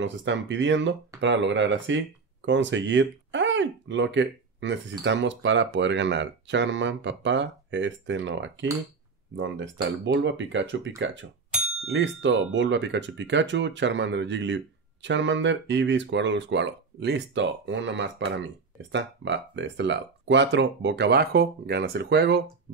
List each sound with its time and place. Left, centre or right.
0.0 s speech: right
11.9 s speech: right